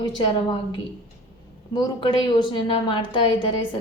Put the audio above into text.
ವಿಚಾರವಾಗಿ ಮೂರು ಕಡೆ ಯೋಚನೆನ ಮಾಡ್ತಾ ಇದ್ದಾರೆ.